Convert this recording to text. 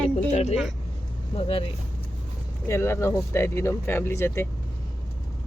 ಕುಂತಾಳ್ರಿ ಮಗ ರೀ. ಎಲ್ಲರೂ ನಾವು ಹೋಗ್ತಾ ಇದ್ವಿ ನಮ್ಮ ಫ್ಯಾಮ್ಲಿ ಜೊತೆ.